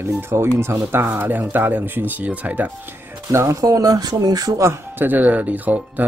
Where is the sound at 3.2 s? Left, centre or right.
Right.